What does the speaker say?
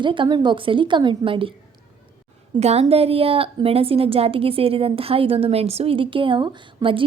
Comment ಬಾಕ್ಸಲ್ಲಿ comment ಮಾಡಿ. ಗಾಂಧಾರಿಯ ಮೆಣಸಿನ ಜಾತಿಗೆ ಸೇರಿದಂತಹ ಇದೊಂದು ಮೆಣಸು. ಇದಕ್ಕೆ ನಾವು ಮಜ್ಜಿಗೆ.